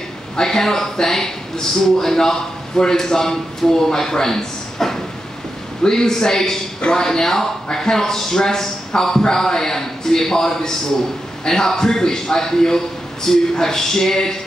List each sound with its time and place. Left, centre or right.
0.4 s a man's voice: centre